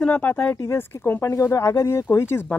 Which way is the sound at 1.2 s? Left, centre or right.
Left.